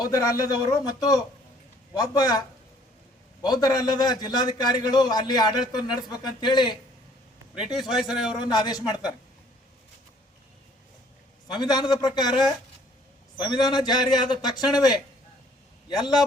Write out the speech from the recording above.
ಬೌದ್ಧರಲ್ಲದವರು ಮತ್ತು ಒಬ್ಬ ಬೌದ್ಧರಲ್ಲದ ಜಿಲ್ಲಾಧಿಕಾರಿಗಳು ಅಲ್ಲಿ ಆಡಳಿತ ನಡೆಸ್ಬೇಕಂತ ಹೇಳಿ ಬ್ರಿಟಿಷ್ ವೈಸ್ರಾಯ್ ಅವರು ಒಂದು ಆದೇಶ ಮಾಡ್ತಾರೆ. ಸಂವಿಧಾನದ ಪ್ರಕಾರ ಸಂವಿಧಾನ ಜಾರಿಯಾದ ತಕ್ಷಣವೇ ಎಲ್ಲ.